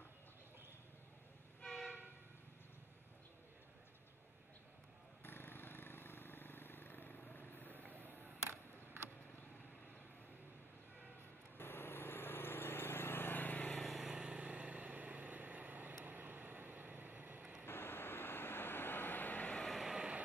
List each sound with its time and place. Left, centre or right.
1.6 s train: centre
5.2 s vehicle: left
8.5 s a sound: right
11.5 s vehicle: left
13.9 s vehicle: centre
14.3 s vehicle: right
17.4 s vehicle: right
17.6 s vehicle: left
19.8 s vehicle: centre